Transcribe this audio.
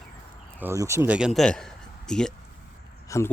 64개인데 이게 한.